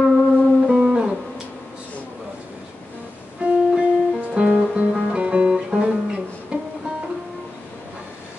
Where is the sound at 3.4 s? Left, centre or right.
Right.